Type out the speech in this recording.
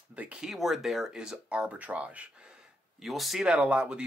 The key word there is arbitrage. You'll see that a lot with